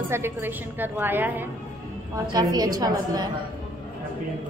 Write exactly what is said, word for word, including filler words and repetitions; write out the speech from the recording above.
सा डेकोरेशन करवाया है और काफ़ी अच्छा लग रहा है।